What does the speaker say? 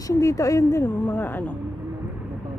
Dito, ayun din, mga ano.